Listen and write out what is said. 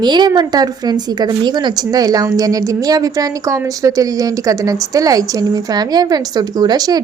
మీరేమంటారు ఫ్రెండ్స్? ఈ కథ మీకు నచ్చిందా, ఎలా ఉంది అనేది మీ అభిప్రాయాన్ని కామెంట్స్లో తెలియజేయండి. కథ నచ్చితే లైక్ చేయండి, మీ family and friends తోటి కూడా షేర్.